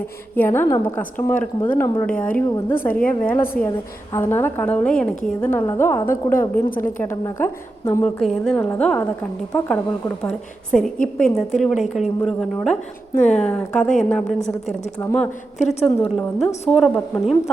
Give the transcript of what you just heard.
ஏன்னா நம்ம கஷ்டமாக இருக்கும்போது நம்மளுடைய அறிவு வந்து சரியாக வேலை செய்யாது. அதனால் கடவுளே எனக்கு எது நல்லதோ அதை கொடு அப்படின்னு சொல்லி கேட்டோம்னாக்கா நம்மளுக்கு எது நல்லதோ அதை கண்டிப்பாக கடவுள் கொடுப்பாரு. சரி, இப்போ இந்த திருவிடைக்கழி முருகனோட கதை என்ன அப்படின்னு சொல்லி தெரிஞ்சுக்கலாமா? திருச்செந்தூரில் வந்து சூரபத்மனையும்